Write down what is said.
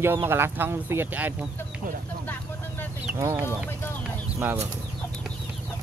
យកមកកន្លះថងសៀតឆ្អែតផង ដាក់មុននឹងដែរទេ អូ បីដងហើយ បាទបាទ។